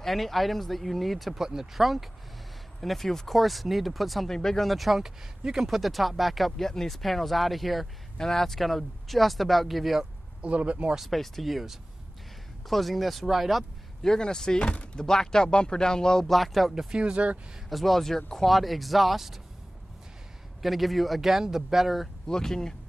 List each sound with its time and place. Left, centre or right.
0.0 s speech: centre
1.4 s speech: centre
4.3 s speech: centre
4.6 s speech: centre
5.4 s speech: centre
5.8 s speech: centre
10.4 s speech: right
11.0 s speech: centre
14.0 s speech: centre
16.3 s speech: centre
16.7 s speech: right
17.6 s speech: centre
20.6 s speech: centre
22.3 s speech: centre